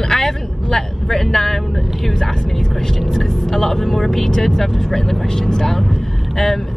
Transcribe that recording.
I haven't written down who's asked me these questions because a lot of them were repeated, so I've just written the questions down.